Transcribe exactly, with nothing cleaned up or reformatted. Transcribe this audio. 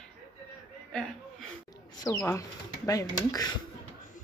Szóval bejövünk.